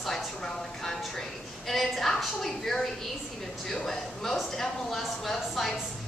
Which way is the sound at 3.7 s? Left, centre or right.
Centre.